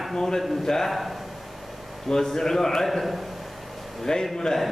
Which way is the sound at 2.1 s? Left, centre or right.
Centre.